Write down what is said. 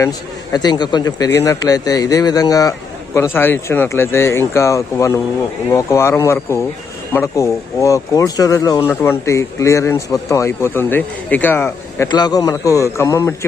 Friends. అయితే ఇంకా కొంచెం పెరిగినట్లయితే, ఇదే విధంగా కొనసాగించినట్లయితే ఇంకా ఒక వారం వరకు మనకు కోల్డ్ స్టోరేజ్లో ఉన్నటువంటి క్లియరెన్స్ మొత్తం అయిపోతుంది. ఇక ఎట్లాగో మనకు ఖమ్మం మిర్చి.